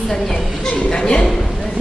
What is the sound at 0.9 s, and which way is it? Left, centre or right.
Speech, left.